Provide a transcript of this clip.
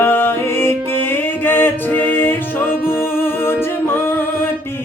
এঁকে গেছে সবুজ মাটি।